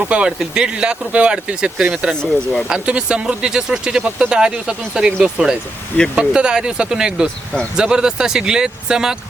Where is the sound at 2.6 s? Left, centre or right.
Centre.